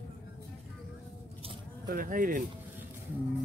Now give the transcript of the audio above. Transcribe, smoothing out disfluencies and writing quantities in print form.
What are they hiding?